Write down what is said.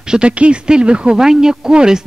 Що такий стиль виховання корисний.